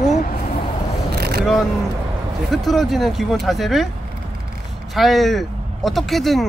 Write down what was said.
그런 흐트러지는 기본 자세를 잘 어떻게든.